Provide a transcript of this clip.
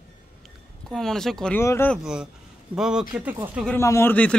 କ'ଣ ମଣିଷ କରିବ ଏଇଟା? କେତେ କଷ୍ଟ କରି ମାମୁଁ ଘର ଦେଇଥିଲି।